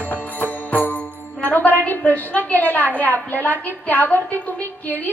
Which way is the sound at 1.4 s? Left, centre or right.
Left.